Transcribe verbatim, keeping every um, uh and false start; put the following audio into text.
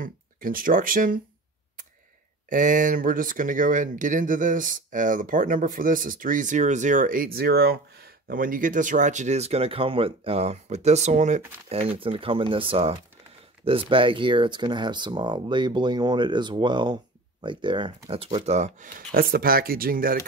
Construction. And we're just gonna go ahead and get into this. Uh, the part number for this is three zero zero eight zero. And when you get this ratchet, it is gonna come with, uh, with this on it, and it's gonna come in this, uh, this bag here. It's gonna have some, uh, labeling on it as well, like there. That's what the that's the packaging that it